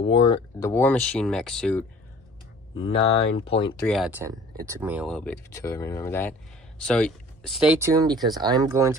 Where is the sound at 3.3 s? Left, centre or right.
Centre.